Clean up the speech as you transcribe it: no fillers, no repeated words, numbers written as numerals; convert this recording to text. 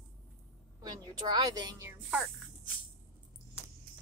When you're driving, you're in park.